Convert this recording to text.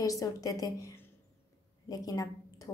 से उठते थे, लेकिन अब।